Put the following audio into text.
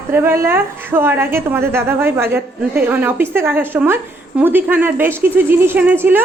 রাত্রেবেলা শোয়ার আগে তোমাদের দাদাভাই বাজার থেকে মানে অফিস থেকে আসার সময় মুদিখানার বেশ কিছু জিনিস এনেছিল।